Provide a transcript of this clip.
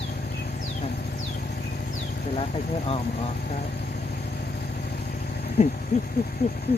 เวลาใค่หื้อออก บ่ออกเจ้า